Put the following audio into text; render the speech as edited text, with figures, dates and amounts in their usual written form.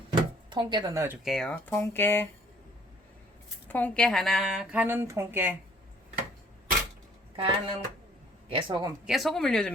통깨도 넣어줄게요. 통깨 하나, 가는 통깨, 가는 깨소금을 넣어주면.